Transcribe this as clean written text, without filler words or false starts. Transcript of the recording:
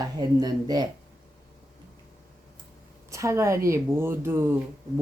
했는데 차라리 모두.